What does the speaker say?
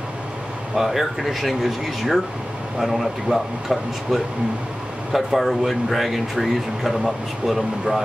Air conditioning is easier. I don't have to go out and cut and split and cut firewood and drag in trees and cut them up and split them and dry.